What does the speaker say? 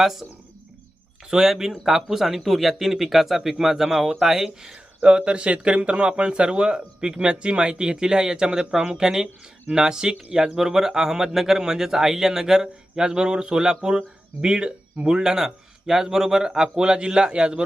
Soybean, कापूस आणि तूर या तीन पिकाचा पीक विमा जमा होत आहे. तर शेतकरी मित्रांनो, आपण सर्व पीक विम्याची माहिती घेतलेली आहे. याच्यामध्ये प्रामुख्याने नाशिक, याचबरोबर अहमदनगर म्हणजेच अहिल्यानगर, याचबरोबर सोलापूर, बीड, बुलढाणा, याचबरोबर अकोला जिल्हा, याचबरोबर.